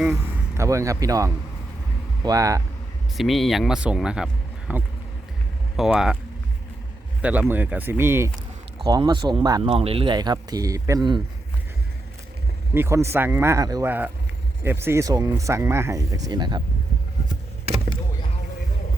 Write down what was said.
ถ้าเบิ่งครับพี่น้อง ว่าสิมีอีหยังมาส่งนะครับ เพราะว่า แต่ละมือก็สิมีของมาส่งบ้านน้องเรื่อยๆครับ ที่เป็น มีคนสั่งมาหรือว่า FC ส่งสั่งมาให้จังซี่นะครับ